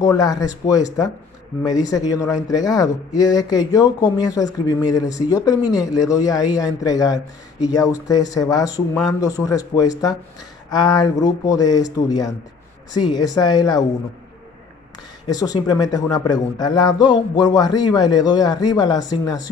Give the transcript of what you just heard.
La respuesta, me dice que yo no la he entregado. Y desde que yo comienzo a escribir, miren, si yo terminé, le doy ahí a entregar y ya usted se va sumando su respuesta al grupo de estudiantes. Sí, esa es la 1. Eso simplemente es una pregunta. La 2, vuelvo arriba y le doy arriba la asignación.